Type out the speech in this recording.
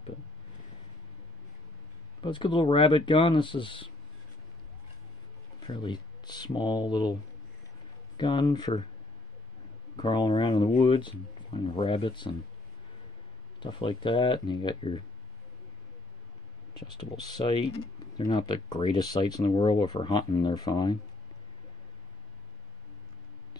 But it's a good little rabbit gun. This is a fairly small little gun for crawling around in the woods and finding rabbits and stuff like that. And you got your adjustable sight. They're not the greatest sights in the world, but for hunting they're fine.